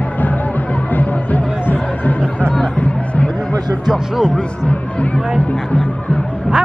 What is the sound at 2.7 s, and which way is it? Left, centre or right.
Chatter, left.